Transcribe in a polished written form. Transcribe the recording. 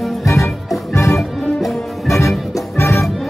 (no speech)